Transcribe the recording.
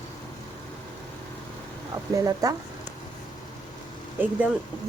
आपल्याला आता एकदम.